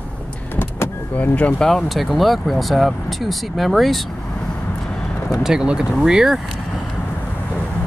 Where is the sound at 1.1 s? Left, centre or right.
Left.